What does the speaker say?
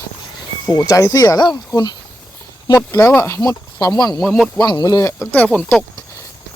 โหใจเสียแล้วคน หมดแล้วอะหมดความหวังหมดหวังไปเลยอะตั้งแต่ฝนตก